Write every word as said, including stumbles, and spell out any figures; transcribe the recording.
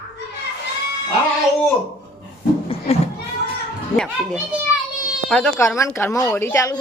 આપી દે. હવે તો કર્મ ને કર્મ હોળી ચાલુ.